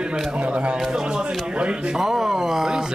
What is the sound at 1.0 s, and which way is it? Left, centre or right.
Speech, right.